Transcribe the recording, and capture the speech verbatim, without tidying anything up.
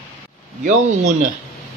Yongun.